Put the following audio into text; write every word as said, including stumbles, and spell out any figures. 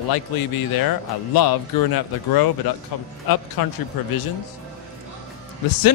Likely be there. I love growing at the Grove at Up, Upcountry Provisions. The